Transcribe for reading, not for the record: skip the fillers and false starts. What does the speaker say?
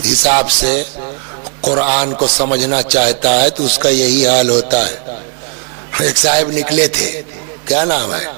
हिसाब से कुरान को समझना चाहता है तो उसका यही हाल होता है। एक साहब निकले थे, क्या नाम है?